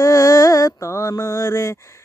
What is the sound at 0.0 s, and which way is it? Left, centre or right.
Mantra, left.